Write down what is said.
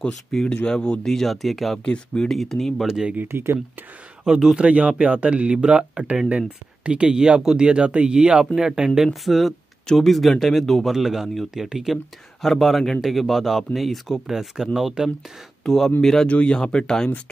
Speed जो है वो दी जाती है कि आपकी स्पीड इतनी बढ़ जाएगी, ठीक है। और दूसरा यहाँ पे आता है लिब्रा अटेंडेंस, ठीक है, ये आपको दिया जाता है। ये आपने अटेंडेंस 24 घंटे में 2 बार लगानी होती है, ठीक है। हर 12 घंटे के बाद आपने इसको प्रेस करना होता है। तो अब मेरा जो यहाँ पे टाइम